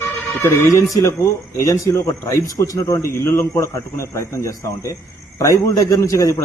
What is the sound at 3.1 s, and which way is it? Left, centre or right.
A man's voice, left.